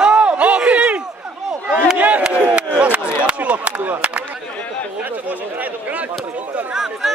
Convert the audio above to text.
Skočilo, kurva.